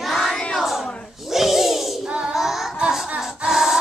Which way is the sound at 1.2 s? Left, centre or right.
Centre.